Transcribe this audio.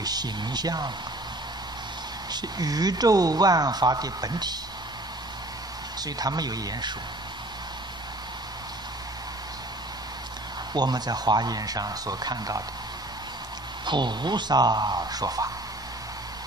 形象，是宇宙万法的本体，所以它没有言说。我们在华严上所看到的菩萨说法。